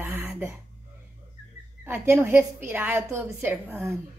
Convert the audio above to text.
Até não respirar, eu tô observando.